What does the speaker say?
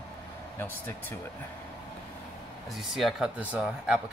It'll stick to it. As you see, I cut this application.